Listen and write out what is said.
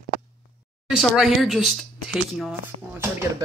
Okay, so right here, just taking off. Well, I'll try to get a